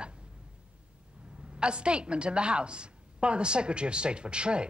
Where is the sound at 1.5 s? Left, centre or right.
Right.